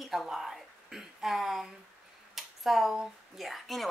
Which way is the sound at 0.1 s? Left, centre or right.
Centre.